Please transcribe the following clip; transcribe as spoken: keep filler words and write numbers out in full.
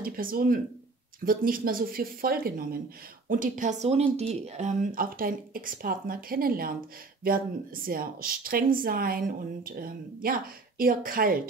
Die Person wird nicht mehr so für voll genommen. Und die Personen, die ähm, auch dein Ex-Partner kennenlernt, werden sehr streng sein und ähm, ja, eher kalt.